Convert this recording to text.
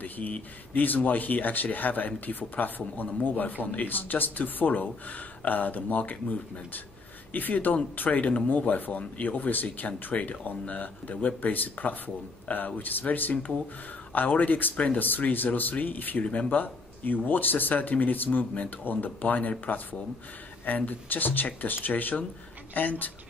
The reason why he actually have an MT4 platform on a mobile phone is just to follow the market movement. If you don't trade on a mobile phone, you obviously can trade on the web-based platform, which is very simple. I already explained the 303, if you remember. You watch the 30 minutes movement on the binary platform and just check the situation and